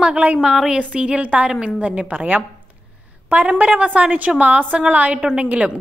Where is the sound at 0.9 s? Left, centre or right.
Right.